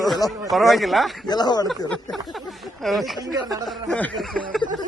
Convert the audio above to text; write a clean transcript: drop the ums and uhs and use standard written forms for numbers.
ಪರವಾಗಿಲ್ಲ. ಎಲ್ಲ ಮಾಡ್ತೀವಿ.